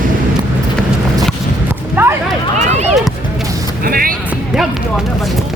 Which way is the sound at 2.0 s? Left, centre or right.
Centre.